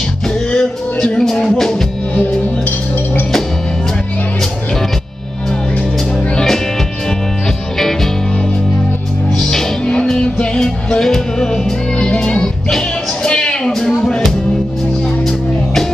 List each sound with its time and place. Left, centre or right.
0.6 s music: centre
9.4 s music: centre
13.7 s a sound: centre